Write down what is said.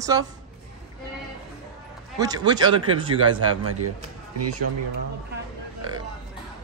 Stuff? Which other cribs do you guys have, my dear? Can you show me around?